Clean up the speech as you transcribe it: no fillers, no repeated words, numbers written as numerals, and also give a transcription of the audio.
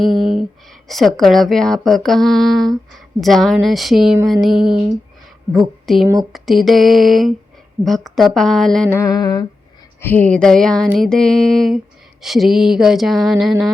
सकळ व्यापका जाणशी मनी, भुक्तिमुक्ती दे भक्तपालना, हे दयानिधे श्री गजानना.